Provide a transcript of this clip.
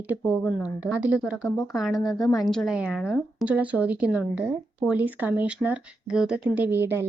പോകുന്നുണ്ട്. അതിൽ തുറക്കുമ്പോൾ കാണുന്നത് മഞ്ജുളയാണ്. മഞ്ജുള ചോദിക്കുന്നുണ്ട്, പോലീസ് കമ്മീഷണർ ഗൗതത്തിന്റെ വീടല്ലേ?